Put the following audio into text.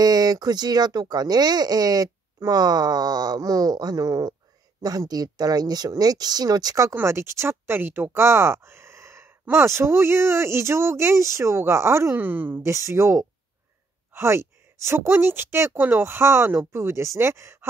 クジラとかね、まあ、もう、なんて言ったらいいんでしょうね。岸の近くまで来ちゃったりとか、まあ、そういう異常現象があるんですよ。はい。そこに来て、このハーのプーですね。